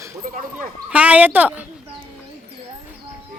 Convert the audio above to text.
हा, येतो.